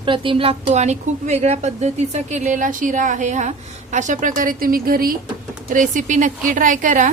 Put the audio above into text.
अप्रतिम लागतो आणि खूप वेगळ्या पद्धतीचा केलेला शिरा आहे हा. अशा प्रकारे तुम्ही घरी रेसिपी नक्की ट्राय करा.